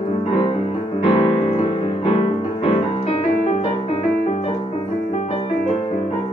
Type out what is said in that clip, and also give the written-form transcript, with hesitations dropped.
(no speech)